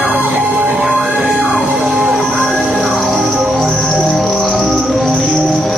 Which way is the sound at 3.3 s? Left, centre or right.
Centre.